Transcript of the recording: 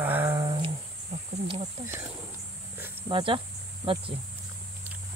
막 그린 것 같다. 맞아? 맞지?